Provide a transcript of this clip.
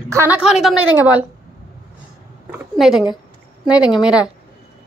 खाना खाओ, नहीं तो हम नहीं देंगे बॉल, नहीं देंगे, नहीं देंगे, मेरा है।